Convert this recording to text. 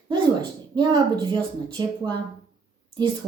No więc właśnie, miała być wiosna ciepła, jest.